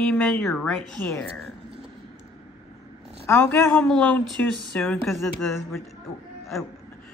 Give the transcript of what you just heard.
Man, you're right here. I'll get Home Alone 2 soon because of the.